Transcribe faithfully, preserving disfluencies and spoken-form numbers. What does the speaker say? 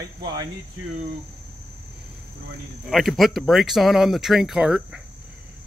Well, I need to, what do I need to do? I could put the brakes on on the train cart.